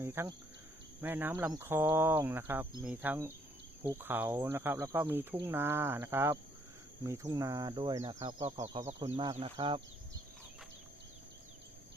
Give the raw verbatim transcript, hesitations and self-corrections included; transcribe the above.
มีทั้ง แม่น้ำลำคลองนะครับ มีทั้งภูเขานะครับ แล้วก็มีทุ่งนานะครับ มีทุ่งนาด้วยนะครับ ก็ขอขอบพระคุณมากนะครับ